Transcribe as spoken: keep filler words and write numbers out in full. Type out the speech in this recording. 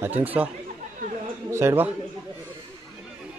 I think so. Side ಬಾ.